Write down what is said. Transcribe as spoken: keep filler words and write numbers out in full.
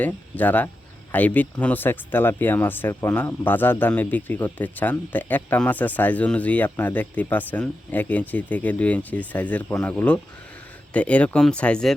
যারা hybrid monosex tilapia মাছের পোনা বাজার দামে বিক্রি করতে চান, তো একটা মাছের সাইজ অনুযায়ী আপনারা দেখতেই পাচ্ছেন এক ইঞ্চি থেকে দুই ইঞ্চি সাইজের পোনাগুলো। তো এরকম সাইজের।